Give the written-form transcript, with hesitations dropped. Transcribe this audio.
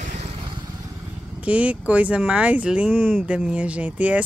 Que coisa mais linda, minha gente. E